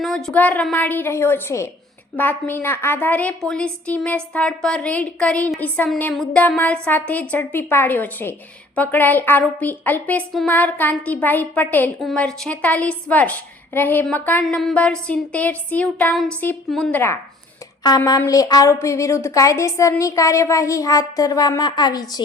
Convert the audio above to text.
જુગાર રમાડી રહ્યો છે. બાતમીના આધારે પોલીસ ટીમે સ્થળ પર રેડ કરી ઈસમને મુદ્દામાલ સાથે ઝડપી પાડ્યો છે. પકડાયેલ આરોપી અલ્પેશકુમાર કાંતિભાઈ પટેલ, ઉંમર 46 વર્ષ, રહે મકાન નંબર 70, શિવ ટાઉનશીપ, મુન્દ્રા. આ મામલે આરોપી વિરુદ્ધ કાયદેસરની કાર્યવાહી હાથ ધરવામાં આવી છે.